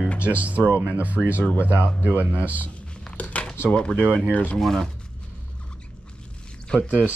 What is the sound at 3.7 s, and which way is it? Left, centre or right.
Speech, left.